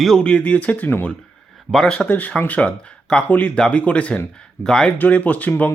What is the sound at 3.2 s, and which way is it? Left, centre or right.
Speech, left.